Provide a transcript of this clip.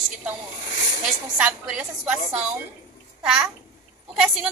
Que estão responsáveis por essa situação, tá? Porque assim não